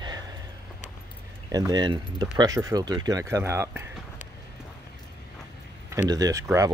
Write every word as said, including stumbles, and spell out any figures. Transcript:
And then the pressure filter is gonna come out into this gravel.